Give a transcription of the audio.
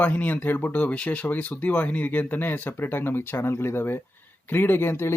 ವಾಹಿನಿ ಅಂತ ಹೇಳ್ಬಿಟ್ಟು ವಿಶೇಷವಾಗಿ ಸುದ್ದಿವಾಹಿನಿಗೆ ಅಂತಲೇ ಸಪ್ರೇಟಾಗಿ ನಮಗೆ ಚಾನಲ್ಗಳಿದ್ದಾವೆ. ಕ್ರೀಡೆಗೆ ಅಂತೇಳಿ.